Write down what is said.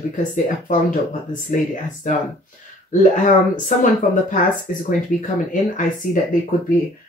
Because they have found out what this lady has done. Someone from the past is going to be coming in. I see that they could be